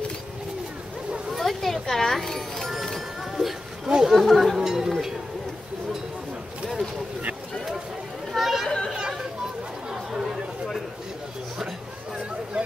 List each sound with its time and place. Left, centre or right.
1.3 s music: centre
3.3 s a sound: centre
4.0 s speech: centre
8.3 s a sound: centre
8.6 s chatter: left
10.1 s chatter: centre